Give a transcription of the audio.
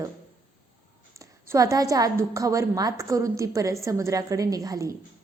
स्वतःच्या दुःखावर मात करून ती परत समुद्राकडे निघाली.